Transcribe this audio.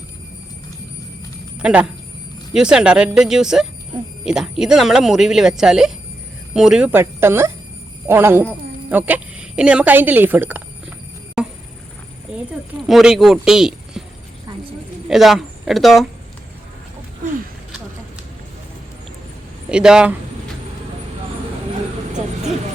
കണ്ടാ ജ്യൂസ് കണ്ടാ? Red juice ഇതാ. ഇത് നമ്മളെ മുറിവിൽ വെച്ചാൽ മുറിവ് പെട്ടെന്ന് ഉണങ്ങും. ഓക്കെ, ഇനി നമുക്ക് അതിൻ്റെ ലീഫ് എടുക്കാം. മുറി കൂട്ടി ഇതാ എടുത്തോ. ഇതാ.